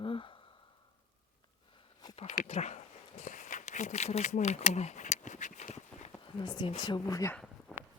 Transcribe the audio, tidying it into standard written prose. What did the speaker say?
Kupa futra. No to teraz moja kolej na zdjęcie obuwia.